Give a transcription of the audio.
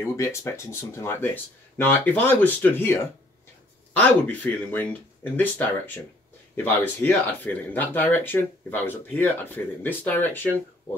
We'd be expecting something like this. Now, if I was stood here, I would be feeling wind in this direction. If I was here, I'd feel it in that direction. If I was up here, I'd feel it in this direction, or